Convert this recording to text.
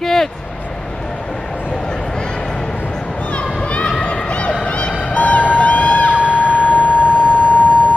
Kids!